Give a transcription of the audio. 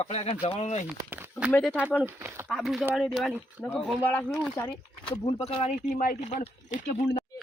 આપણે આગળ જવાનું નહીં. ગમે તે થાય પણ આબરૂ જવાની દેવાની, નકર ગોમવાળા શું વિચારી તો ભૂંડ પકડવાની ટીમ આવી હતી, પણ એક કે ભૂંડ.